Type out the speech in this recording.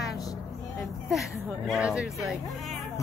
And fell. And Wow. Ezra's like,